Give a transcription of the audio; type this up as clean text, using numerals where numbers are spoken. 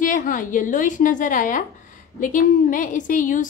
हाँ येलोइश नज़र आया, लेकिन मैं इसे यूज़